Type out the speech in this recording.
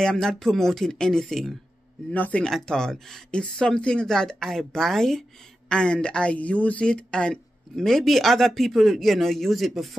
I am not promoting anything, nothing at all. It's something that I buy and I use it, and maybe other people, you know, use it before.